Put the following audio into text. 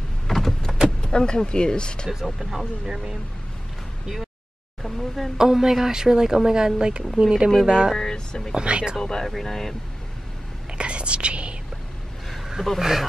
I'm confused. There's open houses near me. You come move in. Oh my gosh, we're like, oh my god, like we need to move out. And we can get boba every night. Because it's cheap. The boba here is not.